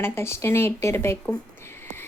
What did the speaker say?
ಮಾಡೋಕ್ಕಷ್ಟೇ ಇಟ್ಟಿರಬೇಕು.